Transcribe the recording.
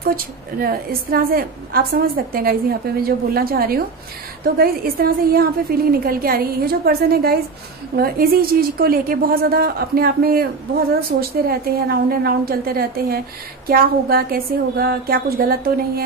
कुछ इस तरह से आप समझ सकते हैं गाइज यहाँ पे मैं जो बोलना चाह रही हूँ। तो गाइज इस तरह से यहाँ पे फीलिंग निकल के आ रही है। ये जो पर्सन है गाइज इसी चीज को लेके बहुत ज़्यादा अपने आप में बहुत ज़्यादा सोचते रहते हैं, round and round चलते रहते हैं, क्या होगा, कैसे होगा, क्या कुछ गलत तो नहीं है।